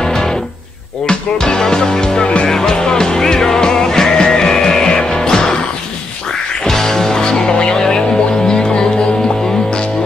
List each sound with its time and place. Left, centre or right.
1.0 s music: left
6.7 s music: centre